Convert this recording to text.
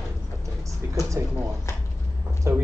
But we could take more. So we